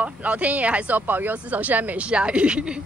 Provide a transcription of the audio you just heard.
老天爷还是有保佑，至少现在没下雨。